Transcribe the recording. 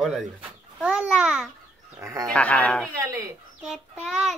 Hola, diga. Hola. ¿Qué tal? Dígale. ¿Qué tal?